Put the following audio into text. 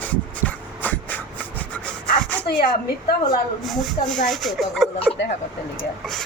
আজকে তো ইয়া মিথ্যা হল আর মুস্কান যাইতো তখন দেখা করতে লিগে।